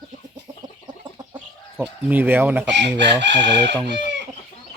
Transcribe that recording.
มีแววนะครับ มีแวว เฮาก็เลยต้อง